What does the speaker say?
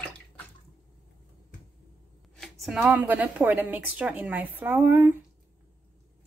So now I'm going to pour the mixture in my flour.